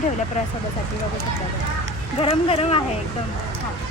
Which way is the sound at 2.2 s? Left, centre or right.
Centre.